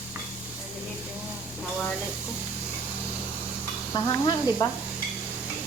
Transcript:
Maliit yung kawali ko. Mahanghang, di ba?